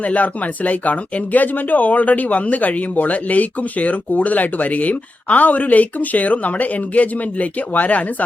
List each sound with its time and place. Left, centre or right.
0.0 s speech: left